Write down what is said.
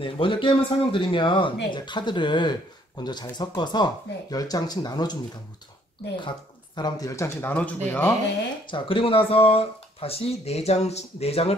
네, 먼저 게임을 설명드리면 네. 이제 카드를 먼저 잘 섞어서 네. 10장씩 나눠줍니다. 모두. 네. 각 사람한테 10장씩 나눠주고요. 네. 자, 그리고 나서 다시 4장을